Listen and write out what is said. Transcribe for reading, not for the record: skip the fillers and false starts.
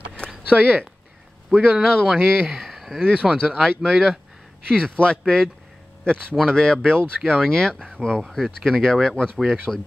So yeah, we got another one here. This one's an 8 metre. She's a flatbed. That's one of our builds going out. Well, it's going to go out once we actually